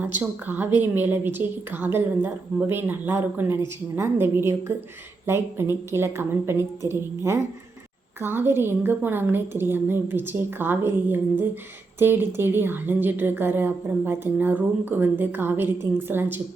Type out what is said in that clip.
ஆச்சும் காவேரி மேலே விஜய்க்கு காதல் வந்தால் ரொம்பவே நல்லா இருக்கும்னு நினச்சிங்கன்னா இந்த வீடியோவுக்கு லைக் பண்ணி கீழே கமெண்ட் பண்ணி தெரிவிங்க. காவேரி எங்கே போனாங்கன்னே தெரியாமல் விஜய் காவேரியை வந்து தேடி தேடி அலைஞ்சிட்ருக்காரு. அப்புறம் பார்த்திங்கன்னா ரூமுக்கு வந்து காவேரி திங்ஸ் எல்லாம் செக்.